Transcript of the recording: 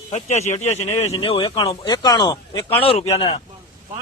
87, 88, 89, 90, 91, 91, 91 રૂપિયા ને.